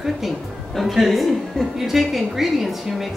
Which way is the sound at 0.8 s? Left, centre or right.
Centre.